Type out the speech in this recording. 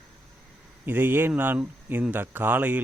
இதை ஏன் நான் இந்த காலையில்